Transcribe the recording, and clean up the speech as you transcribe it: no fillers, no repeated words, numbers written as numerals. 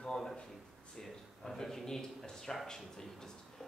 Can't actually see it. I think you need a distraction so you can just.